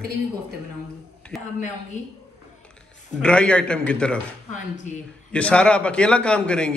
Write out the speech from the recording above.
Creamy कोफ्ते बनाऊंगी। अब मैं आऊंगी ड्राई आइटम की तरफ। हाँ जी। ये सारा आप अकेला काम करेंगी?